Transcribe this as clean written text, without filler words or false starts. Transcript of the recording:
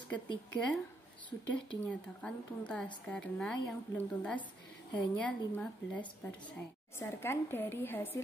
Ketiga sudah dinyatakan tuntas karena yang belum tuntas hanya 15%. Berdasarkan dari hasil